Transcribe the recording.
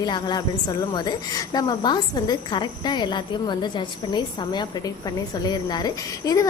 ஆகலை அப்படின்னு சொல்லும் போது நம்ம பாஸ் வந்து கரெக்டாக எல்லாத்தையும் வந்து ஜட்ஜ் பண்ணி செம்மையாக ப்ரிடிக்ட் பண்ணி சொல்லியிருந்தாரு. இது.